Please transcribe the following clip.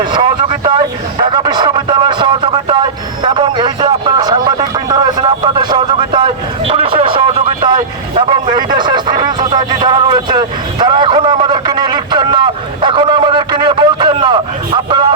সহযোগিতায়, ঢাকা বিশ্ববিদ্যালয়ের সহযোগিতায় এবং এই যে আপনারা সাংবাদিক বৃন্দ রয়েছেন আপনাদের সহযোগিতায়, পুলিশের সহযোগিতায় এবং এই দেশের সিভিল সোসাইটি যারা রয়েছে, যারা এখনো আমাদেরকে নিয়ে লিখছেন না, এখনো আমাদেরকে নিয়ে বলছেন না, আপনারা।